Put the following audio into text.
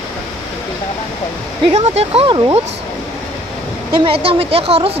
Piga nga ti carrots? Ti met ti carrots.